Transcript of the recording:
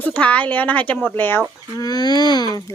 สุดท้ายแล้วนะคะ จะหมดแล้ว